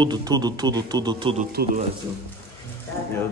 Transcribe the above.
Tudo, tudo, tudo, tudo, tudo, tudo vazio. Meu